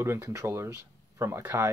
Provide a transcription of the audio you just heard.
Woodwind controllers from Akai